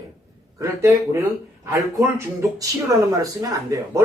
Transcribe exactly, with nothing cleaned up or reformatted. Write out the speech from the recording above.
그럴 때 우리는 알코올 중독 치료라는 말을 쓰면 안 돼요. 뭘